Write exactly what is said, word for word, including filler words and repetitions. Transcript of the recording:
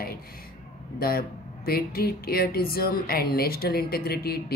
The patriotism and national integrity.